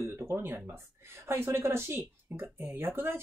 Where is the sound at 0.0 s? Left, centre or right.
Right.